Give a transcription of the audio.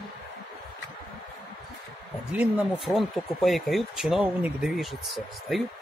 По длинному фронту купе и кают чиновник движется, сдают.